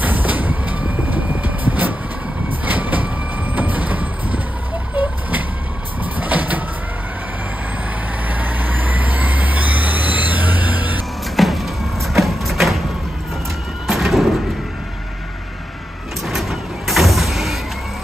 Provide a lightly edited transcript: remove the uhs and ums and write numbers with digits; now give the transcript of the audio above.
(no speech)